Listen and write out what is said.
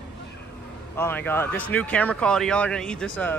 Oh my god, this new camera quality, y'all are gonna eat this up.